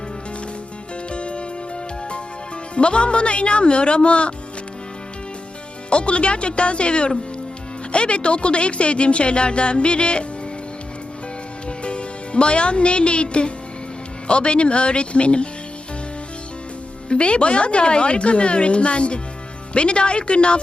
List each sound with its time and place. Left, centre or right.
1.1 s music: left
2.7 s a woman's voice: left
5.9 s a woman's voice: left
11.8 s a woman's voice: left
17.1 s a woman's voice: left